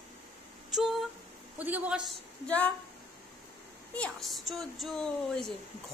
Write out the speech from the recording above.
চো ওদিকে বস, যা। এই আশ্চর্য, এই যে।